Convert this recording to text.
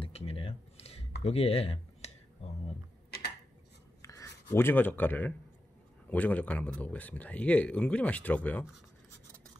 느낌이네요. 여기에 오징어 젓갈을 한번 넣어보겠습니다. 이게 은근히 맛있더라고요.